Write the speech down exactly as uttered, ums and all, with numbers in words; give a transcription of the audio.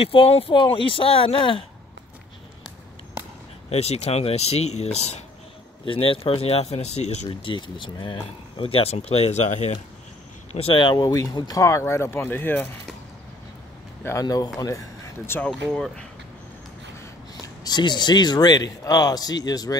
Four on four on each side now. Here she comes, and she is. This next person y'all finna see is ridiculous, man. We got some players out here. Let me show y'all where we, we park right up under here. Y'all know on the, the chalkboard. She's she's ready. Oh, she is ready.